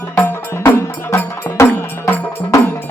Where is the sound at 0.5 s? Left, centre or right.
Left.